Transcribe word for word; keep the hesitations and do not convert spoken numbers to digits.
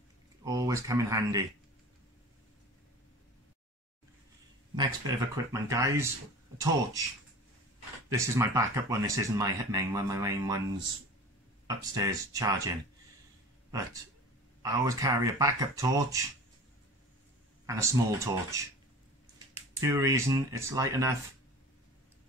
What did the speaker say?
Always come in handy. Next bit of equipment, guys, a torch. This is my backup one, this isn't my main one, my main one's upstairs charging. But I always carry a backup torch and a small torch. Pure reason, it's light enough.